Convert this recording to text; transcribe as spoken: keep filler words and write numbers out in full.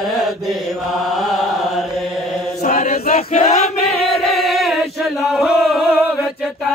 दीवारे। सर जख्म रेश लहू विच।